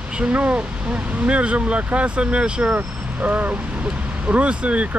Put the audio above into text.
Și nu mergem la casa mea și rusii.